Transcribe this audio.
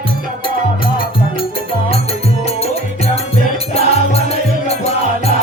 బాల కంచు దాటయు.